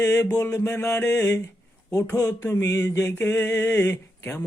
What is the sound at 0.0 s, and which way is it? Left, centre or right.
Mantra, left.